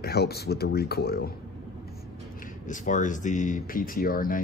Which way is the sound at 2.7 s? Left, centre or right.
Left.